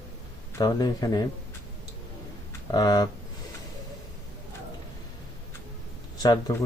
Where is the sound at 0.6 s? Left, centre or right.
Centre.